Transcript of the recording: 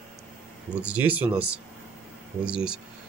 Вот здесь у нас, вот здесь.